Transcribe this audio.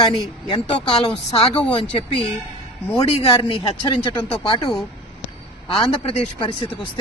కానీ ఎంతో కాలం సాగవు అని చెప్పి మోడీ గారిని హెచ్చరించడంతో పాటు ఆంధ్రప్రదేశ్ పరిస్థితికి వస్తే.